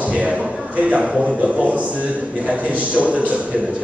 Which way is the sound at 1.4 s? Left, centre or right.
Right.